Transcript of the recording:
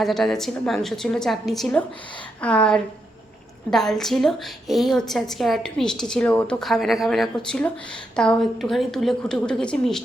ভাজা টাজা ছিল, মাংস ছিল, চাটনি ছিল আর ডাল ছিল। এই হচ্ছে আজকে। আর একটু মিষ্টি ছিল, ও তো খাবে না খাবে না করছিলো, তাও একটুখানি তুলে খুঁটে খুঁটে গেছে মিষ্টি।